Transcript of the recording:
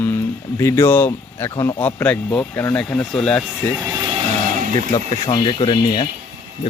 Video এখন of রাখবো, কেননা এখানে চলে আসছি বিপ্লবকে সঙ্গে করে নিয়ে।